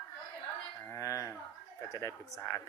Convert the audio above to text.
ก็จะได้ปรึกษาอา